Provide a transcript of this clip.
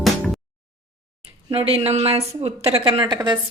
ನೋಡಿ, ನಮ್ಮ ಉತ್ತರ ಕರ್ನಾಟಕದ.